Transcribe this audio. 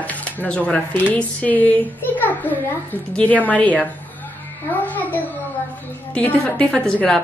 Να ζωγραφίσει. Τι κατούρα; Την κυρία Μαρία. Εγώ θα τη ζωγραφίσω. Τι θα της γράψεις;